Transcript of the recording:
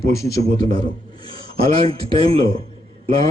పోషించబోతున్నారు. అలాంటి టైంలో.